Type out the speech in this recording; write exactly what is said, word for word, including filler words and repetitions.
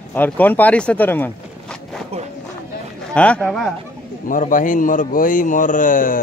और कौन पारिस है तोरे मन? हाँ, मोर बहन, मोर गोई, मोर।